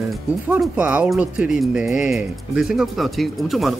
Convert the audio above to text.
우파루파 아홀로틀이 있네. 근데 생각보다 엄청 많아.